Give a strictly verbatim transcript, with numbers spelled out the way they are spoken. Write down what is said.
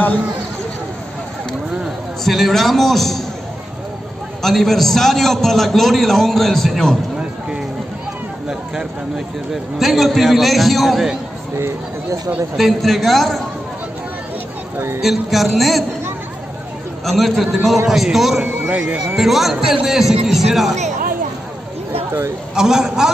Celebramos aniversario para la gloria y la honra del Señor. Tengo el privilegio de entregar el carnet a nuestro estimado pastor, pero antes de ese quisiera hablar algo.